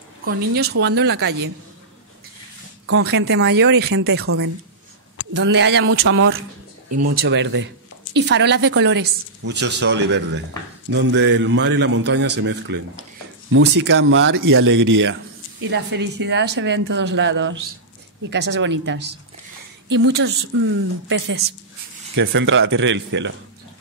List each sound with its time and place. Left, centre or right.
0.3 s speech: right
2.9 s a woman's voice: right
6.9 s speech: right
7.2 s a woman's voice: right
19.9 s a woman's voice: right
22.1 s a woman's voice: right